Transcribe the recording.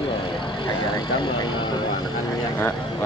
Cảm ơn Hoàng Thanh nha.